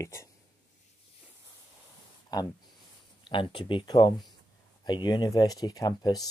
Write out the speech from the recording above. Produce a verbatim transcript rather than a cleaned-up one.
And, and to become a university campus.